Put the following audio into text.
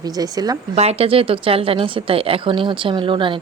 ভিজাইছিলাম। বাইটা যেহেতু চালটা নিয়েছি তাই এখনই হচ্ছে আমি লোডানি।